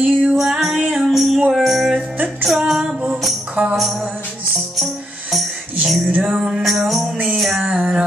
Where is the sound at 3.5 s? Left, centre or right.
Right.